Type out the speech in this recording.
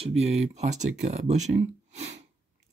Should be a plastic bushing.